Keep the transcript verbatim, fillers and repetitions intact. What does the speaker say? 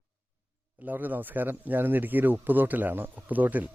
എല്ലാവർക്കും നമസ്കാരം. ഞാനിന്ന് ഇടുക്കിയിലെ ഉപ്പുതോട്ടിലാണ്. ഉപ്പുതോട്ടിൽ.